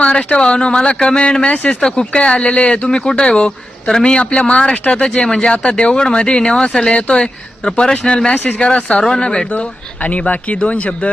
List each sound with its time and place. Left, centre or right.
0.0 s speech: left
1.5 s speech: left
1.8 s speech: left
5.0 s speech: centre
9.5 s speech: left